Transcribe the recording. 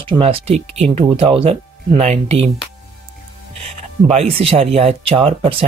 Domestic in 2019। 22.4%